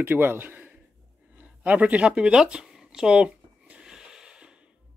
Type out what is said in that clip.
Pretty well. I'm pretty happy with that. So.